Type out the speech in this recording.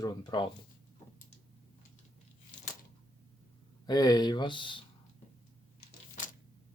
Рун, правда. Ейвас.